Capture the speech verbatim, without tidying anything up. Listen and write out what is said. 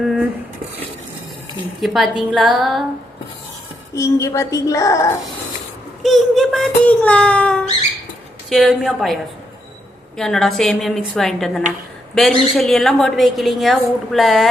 இங்கே பார்த்தீங்களா? இங்கே பார்த்தீங்களா? இங்கே பார்த்தீங்களா? சேமியா பாயாசம். என்னடா சேமியா மிக்ஸ் வாங்கிட்டு வந்தேனே. பெர்மிசெல்லி எல்லாம் போட்டு வைக்கலீங்க வீட்டுக்குள்ளே.